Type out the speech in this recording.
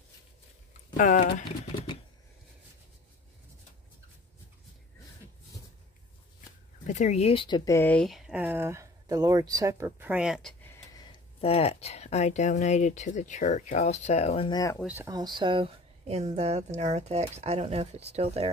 But there used to be the Lord's Supper print that I donated to the church also, and that was also in the narthex. I don't know if it's still there.